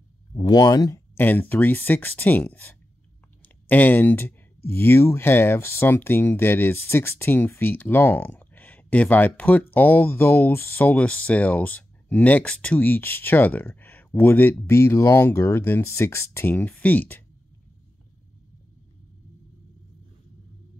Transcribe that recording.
1 3/16, and you have something that is 16 feet long. If I put all those solar cells next to each other, would it be longer than 16 feet?